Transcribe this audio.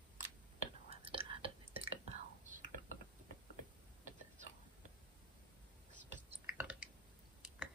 Don't know whether to add anything else to this one specifically.